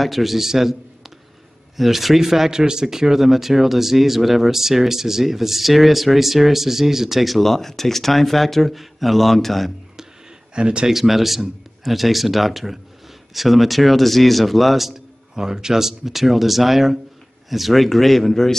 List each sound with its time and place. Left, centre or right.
0.0 s a man's voice: centre
10.5 s speech: right
10.9 s speech: centre
15.3 s speech: centre